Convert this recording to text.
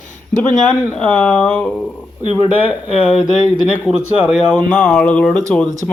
ഇതിപ്പോൾ ഞാൻ ഇവിടെ ഇതിനെക്കുറിച്ച് അറിയാവുന്ന ആളുകളോട് ചോദിച്ച്.